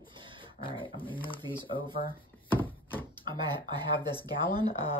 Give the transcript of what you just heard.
All right, I'm gonna move these over. I have this gallon of